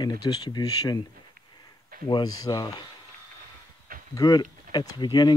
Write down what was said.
And the distribution was good at the beginning.